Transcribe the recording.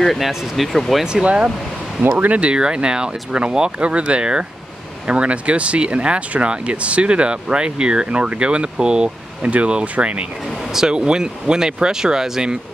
Here at NASA's Neutral Buoyancy Lab, and what we're going to do right now is we're going to walk over there and we're going to go see an astronaut get suited up right here in order to go in the pool and do a little training. So when they pressurize him,